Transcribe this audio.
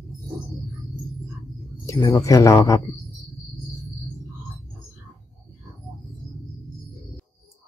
จากนั้นก็แค่รอครับ